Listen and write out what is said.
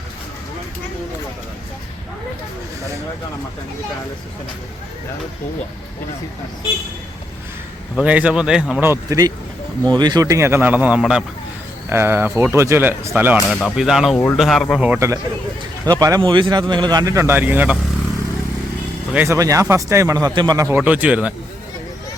സ്ഥലങ്ങളെ കാണാം, മട്ടാഞ്ചേരി പാലസ്. പോവാ തിരിച്ച്. അപ്പോൾ ഗൈസ്, അപ്പോൾ ദേ നമ്മുടെ ഒത്തിരി മൂവി ഷൂട്ടിംഗ് ഒക്കെ നടന്ന നമ്മുടെ ഫോർട്ട് കൊച്ചിയിലെ സ്ഥലമാണ് കേട്ടോ. അപ്പോൾ ഇതാണ് old harbour hotel. അത് പല മൂവീസിനകത്ത് നിങ്ങൾ കണ്ടിട്ടുണ്ടായിരിക്കും കേട്ടോ. അപ്പോൾ ഗൈസ്, അപ്പോൾ ഞാൻ ഫസ്റ്റ് ടൈമാണ് സത്യം പറഞ്ഞ ഫോർട്ട് കൊച്ചി വരുന്നത്.